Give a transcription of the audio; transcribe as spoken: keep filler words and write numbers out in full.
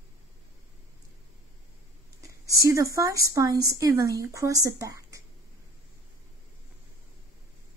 Sew the five spines evenly across the back.